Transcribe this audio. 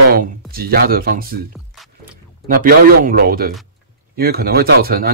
用挤压的方式，那不要用揉的，因为可能会造成安。